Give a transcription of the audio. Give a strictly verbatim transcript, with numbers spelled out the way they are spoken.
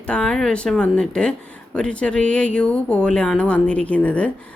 താഴെവശം വന്നിട്ട് ഒരു ചെറിയ യു പോലെയാണ് വന്നിരിക്കുന്നത്.